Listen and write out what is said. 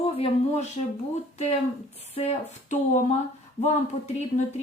Може бути це втома, вам потрібно.